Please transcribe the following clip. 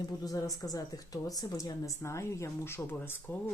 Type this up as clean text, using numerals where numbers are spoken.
Не буду зараз казати, хто це, бо я не знаю, я мушу обов'язково.